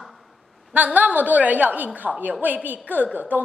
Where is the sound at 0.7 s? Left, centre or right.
Right.